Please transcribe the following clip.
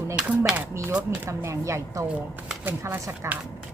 ในเครื่องแบบมียศมีตำแหน่งใหญ่โตเป็นข้าราชการ